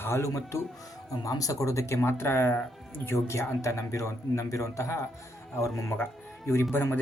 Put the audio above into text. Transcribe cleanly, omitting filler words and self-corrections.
ಹಾಲು ಮತ್ತು ಮಾಂಸ ಕೊಡೋದಕ್ಕೆ ಮಾತ್ರ ಯೋಗ್ಯ ಅಂತ ನಂಬಿರುವಂತಹ ಅವ್ರ ಮೊಮ್ಮಗ. ಇವರಿಬ್ಬರ ಮಧ್ಯೆ.